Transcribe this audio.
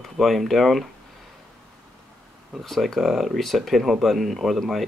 Volume down. Looks like a reset pinhole button or the